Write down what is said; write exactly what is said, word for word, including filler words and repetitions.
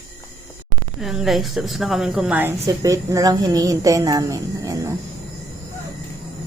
Ayan guys, tapos na kami kumain. Si Pete na lang hinihintay namin. Ayan o.